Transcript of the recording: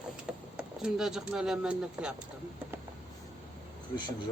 Dün de acık melemenlik yaptım. Kışın.